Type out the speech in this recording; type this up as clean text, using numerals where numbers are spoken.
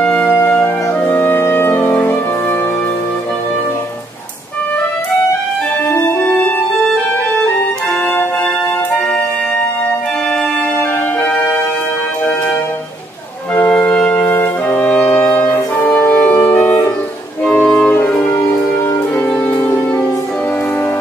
(no speech)